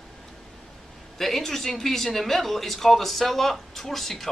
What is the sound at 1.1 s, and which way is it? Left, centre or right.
Speech, centre.